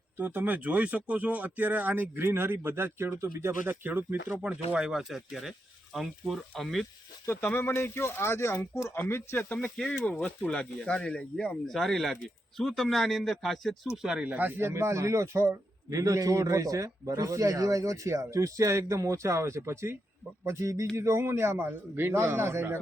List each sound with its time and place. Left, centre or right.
0.2 s speech: right
3.8 s speech: right
4.4 s speech: centre
7.3 s speech: left
9.7 s speech: centre
13.9 s speech: centre
14.3 s speech: right
14.6 s a man's voice: right